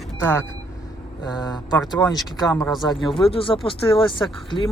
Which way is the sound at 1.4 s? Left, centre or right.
Centre.